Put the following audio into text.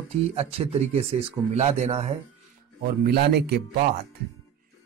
ही अच्छे तरीके से इसको मिला देना है और मिलाने के बाद।